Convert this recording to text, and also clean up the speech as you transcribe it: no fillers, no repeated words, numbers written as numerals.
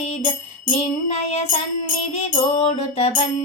ನಿನ್ನಯ ಸನ್ನಿಧಿಗೋಡುತ್ತ.